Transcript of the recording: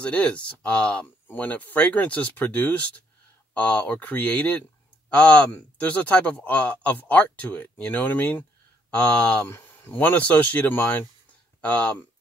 It is. When a fragrance is produced or created, there's a type of art to it. You know what I mean? One associate of mine,